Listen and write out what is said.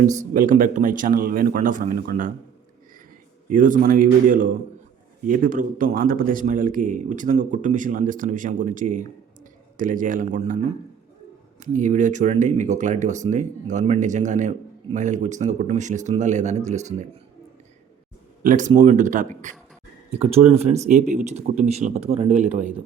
Friends, welcome back to my channel Venukonda from Vinukonda. ఈరోజు మనం ఈ వీడియోలో ఏపీ ప్రభుత్వం ఆంధ్రప్రదేశ్ మహిళలకి ఉచితంగా కుట్టు మిషన్లు అందిస్తున్న విషయం గురించి తెలియజేయాలనుకుంటున్నాను. ఈ వీడియో చూడండి, మీకు క్లారిటీ వస్తుంది. గవర్నమెంట్ నిజంగానే మహిళలకు ఉచితంగా కుట్టు మిషన్లు ఇస్తుందా లేదా అని తెలుస్తుంది. Let's move into the topic. ఇక్కడ చూడండి ఫ్రెండ్స్, ఏపీ ఉచిత కుట్టు మిషన్ల పథకం 2025.